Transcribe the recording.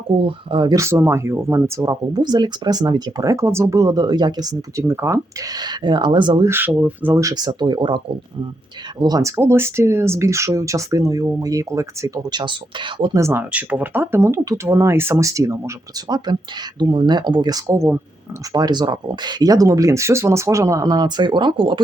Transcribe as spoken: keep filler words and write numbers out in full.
Е, Вір в свою магію. В мене цей оракул був з Аліекспрес, навіть я переклад зробила до- якісний путівника, е, але залишив, залишився той оракул м, в Луганській області з більшою частиною моєї колекції того часу. От не знаю, чи повертатиму. Ну, тут вона і самостійно може працювати. Думаю, не обов'язково в парі з оракулом. І я думаю, блін, щось вона схожа на, на цей оракул, а.